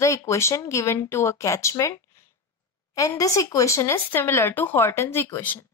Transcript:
The equation given to a catchment, and this equation is similar to Horton's equation.